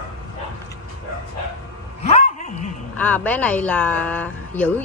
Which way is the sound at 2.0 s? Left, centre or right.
Centre.